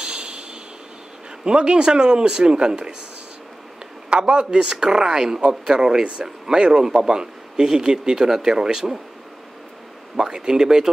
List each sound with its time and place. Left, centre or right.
0.0 s a sound: right
1.4 s speech: right
4.1 s speech: right
10.1 s speech: right